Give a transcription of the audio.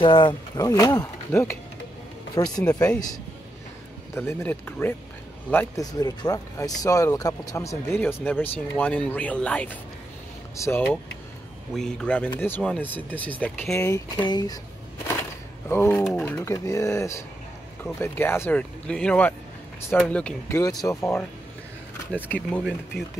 Oh yeah, look, first in the face, the limited grip. Like this little truck. I saw it a couple times in videos, never seen one in real life. So we grabbing this one. This is the K case. Oh, look at this Corvette Gazzard. You know what? It's starting looking good so far. Let's keep moving a few things.